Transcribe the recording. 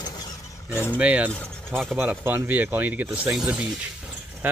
And man, talk about a fun vehicle. I need to get this thing to the beach.